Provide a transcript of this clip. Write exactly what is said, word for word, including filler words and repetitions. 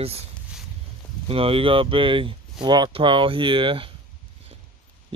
You know, you got a big rock pile here.